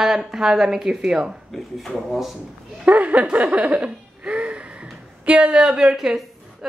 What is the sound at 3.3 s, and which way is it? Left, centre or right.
Laughter, right.